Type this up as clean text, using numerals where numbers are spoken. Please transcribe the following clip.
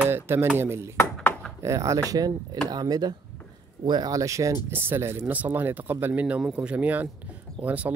8 ملي علشان الأعمدة وعلشان السلالم. نسأل الله أن يتقبل منا ومنكم جميعا، ونسأل.